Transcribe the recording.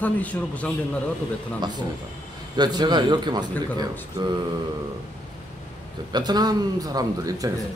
이슈로 부상된 나라가 또 베트남이고. 맞습니다. 그러니까 제가 이렇게 말씀드릴게요. 평가를 하고 싶습니다. 베트남 사람들 입장에서.